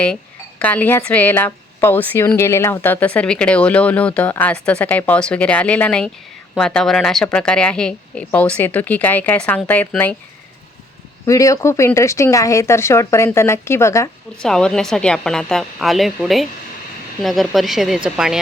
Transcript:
काल ह्याच वेळेला पाऊस येऊन गेलेला होता, तर सर्वीकडे ओलं ओलं होतं. आज तसं काही पाऊस वगैरे आलेला नाही. वातावरण अशा प्रकारे आहे. पाऊस येतो की काय काय सांगता येत नाही. व्हिडिओ खूप इंटरेस्टिंग आहे, तर शेवटपर्यंत नक्की बघा. पुढचं आवरण्यासाठी आपण आता आलो आहे पुढे. नगर परिषदेचं पाणी.